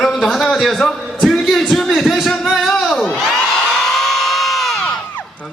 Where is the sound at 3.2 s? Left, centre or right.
Centre.